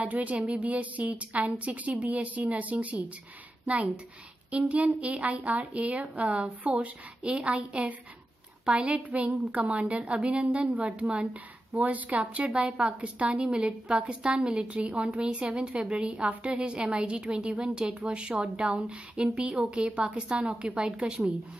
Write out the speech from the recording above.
Graduate MBBS seats and 60 BSc nursing seats. Ninth, Indian AIR Force AIF Pilot Wing Commander Abhinandan Varthaman was captured by Pakistan military on 27 February after his MiG-21 jet was shot down in POK, Pakistan occupied Kashmir.